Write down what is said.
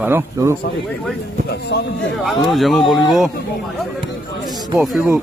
ပါနော်ကျွန်တော်တို့ရန်ကုန် Volleyball Sport Facebook။